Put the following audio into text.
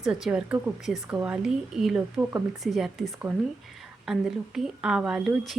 వచ్చే వరకు కుక్ చేసుకోవాలి. ఈలోపు ఒక మిక్సీ జార్ తీసుకొని అందులోకి ఆవాలు,